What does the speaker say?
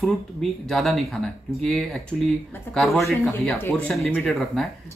Fruit भी ज़्यादा नहीं खाना है, क्योंकि ये एक्चुअली मतलब कार्बोहाइड्रेट का या पोर्शन लिमिटेड रखना है।